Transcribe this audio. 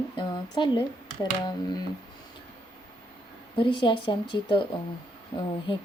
चाललो आहे. तर बरीचशी अशी आमची इथं हे.